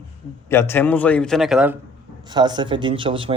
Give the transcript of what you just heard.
Ya Temmuz ayı bitene kadar felsefe, din çalışmaya